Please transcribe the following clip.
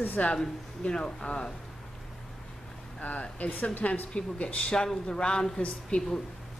Is, and sometimes people get shuttled around because people